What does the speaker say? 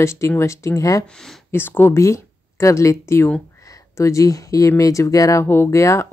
Dusting वस्टिंग है इसको भी कर लेती हूँ। तो जी ये मेज वगैरह हो गया।